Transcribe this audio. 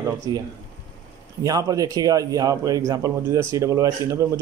होती है। यहाँ पर देखिएगा, यहाँ पर एग्जांपल मौजूद है, COOH तीनों पे।